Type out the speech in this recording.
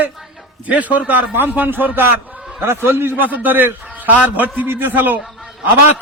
যে সরকার, বামফ্রন্ট সরকার, তারা 40 বছর ধরে সার ভর্তি দিতেছিল, আবার।